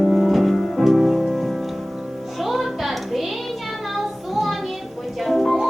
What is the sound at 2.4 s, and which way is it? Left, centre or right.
Music, centre.